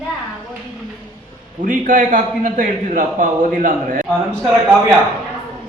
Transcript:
ಓದಿದ್ದೀನಿ. ಕುರಿ ಕಾಯಕ್ ಆಗ್ತೀನಿ ಅಂತ ಹೇಳ್ತಿದ್ರ ಅಪ್ಪ ಓದಿಲ್ಲ ಅಂದ್ರೆ. ನಮಸ್ಕಾರ ಕಾವ್ಯ.